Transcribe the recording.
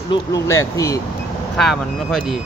ลูกแรกที่ค่ามันไม่ค่อยดี